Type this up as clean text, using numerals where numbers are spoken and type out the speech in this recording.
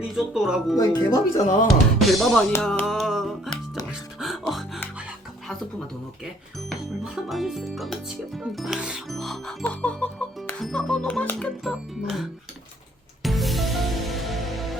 리조또라고. 야, 이 개밥이잖아. 개밥 아니야. 진짜 맛있다. 아, 약간 한 스푼만 더 넣을게. 얼마나 맛있을까 미치겠다. 너무 맛있겠다.